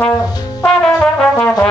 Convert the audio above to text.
(no speech)